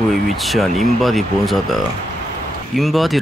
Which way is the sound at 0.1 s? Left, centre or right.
Centre.